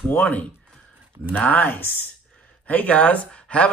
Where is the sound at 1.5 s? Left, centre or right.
Left.